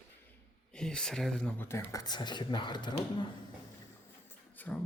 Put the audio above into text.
І всередину будинку. Це вхідна гардеробна.